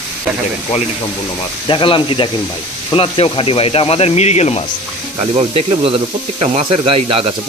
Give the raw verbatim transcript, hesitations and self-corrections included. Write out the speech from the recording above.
দেখেন কোয়ালিটি সম্পূর্ণ মাছ দেখালাম কি দেখেন ভাই, শোনাচ্ছেও খাঁটি ভাই। এটা আমাদের মিরিগেল মাছ। কালীবাবু দেখলে বোঝা যাবে প্রত্যেকটা মাছের গায়ে দাগ আছে।